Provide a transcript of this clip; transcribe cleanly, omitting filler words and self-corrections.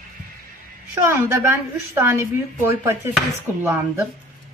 Şu anda ben 3 tane büyük boy patates kullandım.